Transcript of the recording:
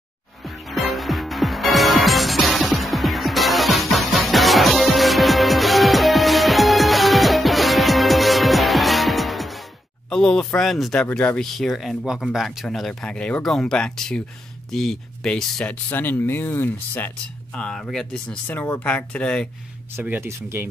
Alola friends, Dapper Driver here, and welcome back to another pack a day. We're going back to the base set, Sun and Moon set. We got this in the Incineroar pack today. So we got these from Game.